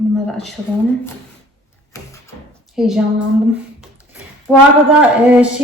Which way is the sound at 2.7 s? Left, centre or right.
Centre.